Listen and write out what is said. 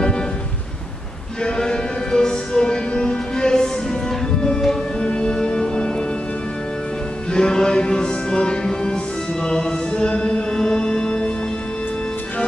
Pjevajte Gospodinu pjesmu novu, pjevaj Gospodinu sva zemljo.